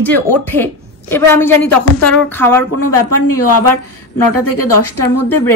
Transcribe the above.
যে ওঠে, এবার আমি জানি তখন তো আর ওর খাওয়ার কোনো ব্যাপার নেই, ও আবার 9টা থেকে 10টার মধ্যে।